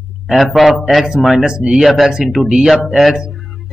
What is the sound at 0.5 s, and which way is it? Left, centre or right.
Speech, centre.